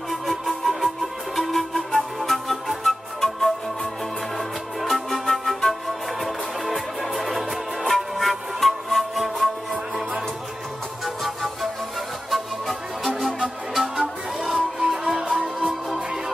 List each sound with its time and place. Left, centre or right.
0.1 s music: centre
12.3 s music: centre
13.9 s music: centre